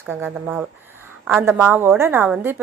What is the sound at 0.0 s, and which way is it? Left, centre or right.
A woman's voice, centre.